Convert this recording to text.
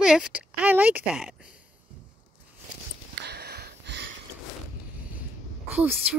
Swift, I like that. Close.